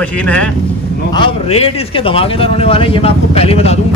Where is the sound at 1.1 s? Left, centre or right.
Centre.